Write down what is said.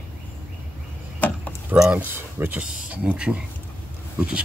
Bronze, which is neutral, which is